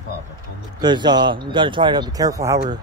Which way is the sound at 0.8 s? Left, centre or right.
Centre.